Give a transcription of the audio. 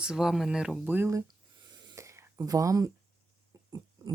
З вами не робили, вам.